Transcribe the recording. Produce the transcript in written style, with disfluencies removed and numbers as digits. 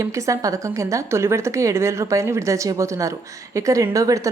కిసాన్ పథకం కింద తొలి విడతకి 7,000 రూపాయలని విడుదల చేయబోతున్నారు. ఇక రెండో విడత.